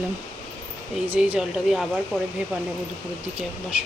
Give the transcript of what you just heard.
এই যে এই জলটা দিয়ে আবার পরে ভেপা নেবো দুপুরের দিকে একবার।